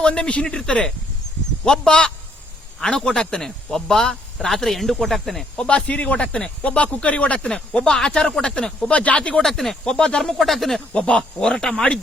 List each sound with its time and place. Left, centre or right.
0.0 s speech: left; by 5.5 s centre
5.5 s speech: left
8.9 s speech: left
9.4 s speech: centre
9.8 s speech: centre
10.2 s speech: centre
10.9 s speech: left
11.5 s speech: centre